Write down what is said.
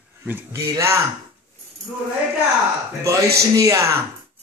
גילה. נו רגע! בואי שנייה.